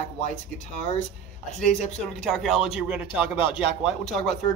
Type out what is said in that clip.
White's guitars. Today's episode of Guitarchaeology, we're going to talk about Jack White. We'll talk about third